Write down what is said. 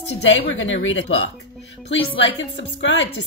Today we're going to read a book. Please like and subscribe to